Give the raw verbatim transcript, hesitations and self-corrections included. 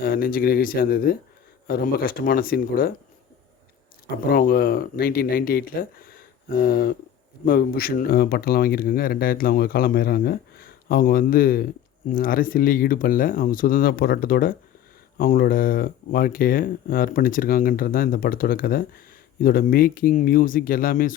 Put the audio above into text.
நெஞ்சுக்கு நெகிழ்ச்சியாக இருந்தது. அது ரொம்ப கஷ்டமான சீன் கூட. அப்புறம் அவங்க நைன்டீன் நைன்டி எயிட்டில் பத்ம விபூஷன் பட்டம்லாம் வாங்கியிருக்காங்க. ரெண்டாயிரத்தில் அவங்க காலமாயிடுறாங்க. அவங்க வந்து அரசியல்லே ஈடுபடல. அவங்க சுதந்திர போராட்டத்தோட அவங்களோட வாழ்க்கையை அர்ப்பணிச்சிருக்காங்கன்றது தான் இந்த படத்தோட கதை. இதோட மேக்கிங், மியூசிக் எல்லாமே.